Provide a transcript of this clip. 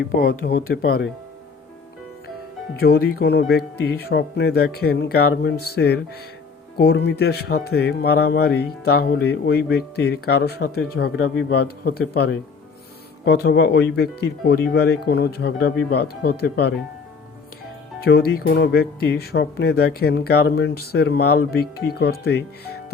বিপদ হতে পারে। যদি কোনো ব্যক্তি স্বপ্নে দেখেন গার্মেন্টসের কর্মীদের সাথে মারামারি, তাহলে ওই ব্যক্তির কারো সাথে ঝগড়া বিবাদ হতে পারে অথবা ওই ব্যক্তির পরিবারে কোনো ঝগড়া বিবাদ হতে পারে। যদি কোনো ব্যক্তি স্বপ্নে দেখেন গার্মেন্টসের মাল বিক্রি করতে,